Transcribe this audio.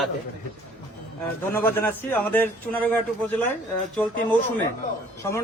ধন্যবাদ জানাচ্ছি। আমাদের চুনারুঘাট উপজেলায় চলতি মৌসুমে।